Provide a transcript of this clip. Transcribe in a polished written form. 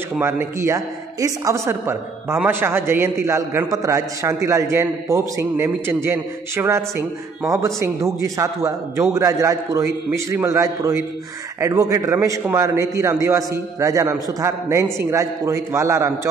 कुमार ने किया। इस अवसर पर भामाशाह जयंतीलाल गणपतराज, शांतिलाल जैन, पोप सिंह, नेमीचंद जैन, शिवनाथ सिंह, मोहब्बत सिंह धूकजी साथुआ, जोगराज राजपुरोहित, मिश्रीमल राजपुरोहित, एडवोकेट रमेश कुमार, नेतीराम देवासी, राजाराम सुथार, नैन सिंह राजपुरोहित, वालाराम।